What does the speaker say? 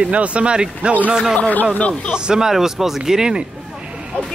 No, somebody, no. Somebody was supposed to get in it.